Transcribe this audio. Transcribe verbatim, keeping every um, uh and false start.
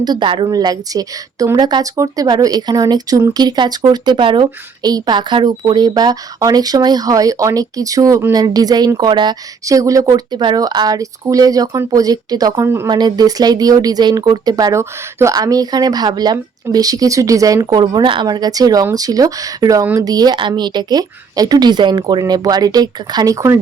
কিন্তু দারুণ লাগছে। তোমরা কাজ করতে পারো, এখানে অনেক চুমকির কাজ করতে পারো এই পাখার উপরে, বা অনেক সময় হয় অনেক কিছু ডিজাইন করা, সেগুলো করতে পারো। আর স্কুলে যখন প্রজেক্টে তখন মানে দেশলাই দিয়েও ডিজাইন করতে পারো। তো আমি এখানে ভাবলাম বেশি কিছু ডিজাইন করব না, আমার কাছে রং ছিল, রং দিয়ে আমি এটাকে একটু ডিজাইন করে নেব। আর এটা খানিকক্ষণ।